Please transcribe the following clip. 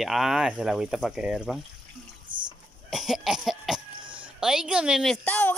Ah, esa es la agüita para que herva. Óigame, me está ahogando.